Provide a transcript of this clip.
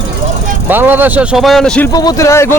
বাংলাদেশের সবাই অনেক শিল্পপতিরা এই গরু।